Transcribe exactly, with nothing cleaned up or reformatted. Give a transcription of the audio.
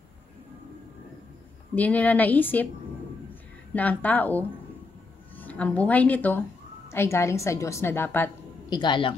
Di nila naisip na ang tao, ang buhay nito ay galing sa Diyos na dapat igalang.